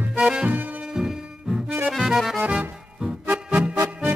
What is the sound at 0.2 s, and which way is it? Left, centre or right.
Music, centre.